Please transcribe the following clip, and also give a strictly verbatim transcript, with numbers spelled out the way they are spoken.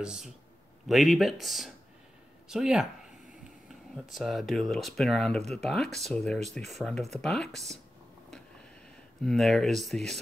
Lady bits. So yeah, let's uh, do a little spin around of the box. So there's the front of the box. And there is the